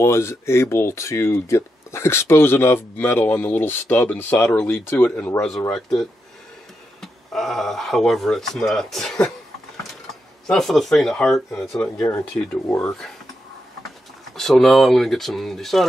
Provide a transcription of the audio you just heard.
Was able to expose enough metal on the little stub and solder a lead to it and resurrect it. However, it's not for the faint of heart, and it's not guaranteed to work. So now I'm going to get some desolder.